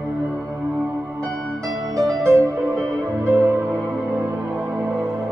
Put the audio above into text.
(no speech)